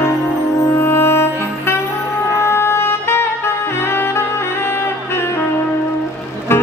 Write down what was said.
(no speech)